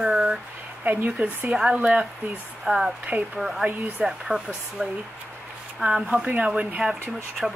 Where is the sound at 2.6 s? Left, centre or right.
Centre.